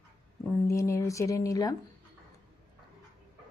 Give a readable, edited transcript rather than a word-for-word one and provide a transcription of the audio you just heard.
নুন দিয়ে নেড়ে চেড়ে নিলাম।